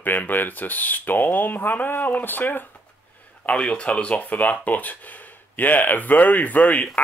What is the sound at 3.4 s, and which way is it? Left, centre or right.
Speech, centre.